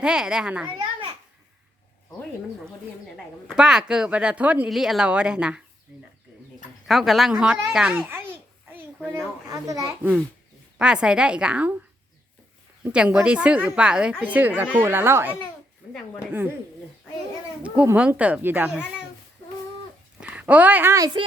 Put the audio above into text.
แท้ได้หั่นน่ะ โอ้ย มันบ่พอดี มันอยากได้ก็มัน ป้าเกิบบ่ได้ทนอีหลีอะลอได้นะ นี่น่ะ เกิบนี่ก็ เขากำลังฮอตกัน เอาอีก เอาอีกคู่หนึ่ง เอาตัวใด ป้าใส่ได้ก็เอา มันจังบ่ได้ซื้อป้าเอ้ย ไปซื้อก็คู่ละ 100 มันจังบ่ได้ซื้อ เอาอีกอันหนึ่ง กุ้มเฮิงเติบอยู่ดอก เอาอีกอันหนึ่ง โอ้ย อ้ายเสี